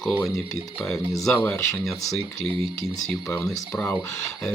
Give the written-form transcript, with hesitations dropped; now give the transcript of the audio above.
Під певні завершення циклів і кінців певних справ.